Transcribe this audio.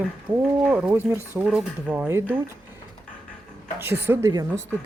По розмір 42 йдуть. 699.